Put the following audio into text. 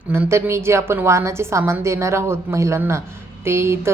नंतर मी जे आपण वाहनाचे सामान देणार आहोत महिलांना ते इथं.